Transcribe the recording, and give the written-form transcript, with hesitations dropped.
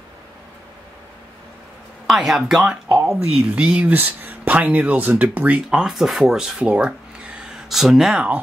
I have got all the leaves, pine needles, and debris off the forest floor. So now